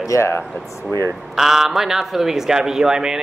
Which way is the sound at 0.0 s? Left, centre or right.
Left.